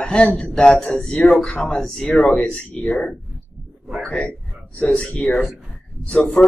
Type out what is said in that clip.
Hint that 0, 0 is here. Okay, so it's here. So